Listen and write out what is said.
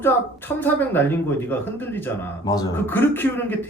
작 1400 날린 거에 네가 흔들리잖아. 맞아요. 그 그릇 키우는 게.